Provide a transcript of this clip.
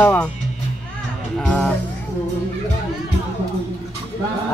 Ah.